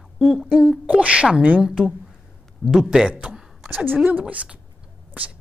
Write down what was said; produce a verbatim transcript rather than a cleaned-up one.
Um encochamento do teto. Você vai dizer, Leandro, mas que...